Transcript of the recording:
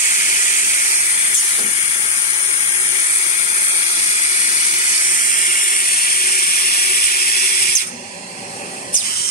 (no speech)